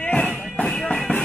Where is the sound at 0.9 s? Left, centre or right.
Centre.